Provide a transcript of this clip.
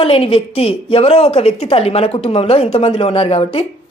లేని వ్యక్తి ఎవరో ఒక వ్యక్తి తల్లి మన కుటుంబంలో ఇంతమందిలో ఉన్నారు కాబట్టి.